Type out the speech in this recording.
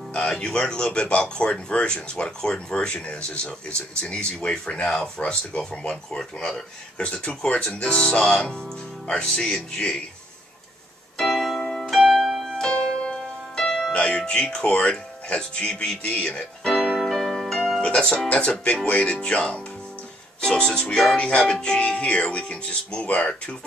You learned a little bit about chord inversions. What a chord inversion is, it's an easy way for now for us to go from one chord to another. Because the two chords in this song are C and G. Now your G chord has GBD in it, but that's a big way to jump. So since we already have a G here, we can just move our two